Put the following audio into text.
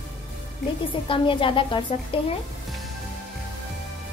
मिर्च इसे कम या ज़्यादा कर सकते हैं।